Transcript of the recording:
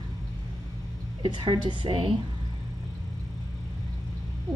It's hard to say.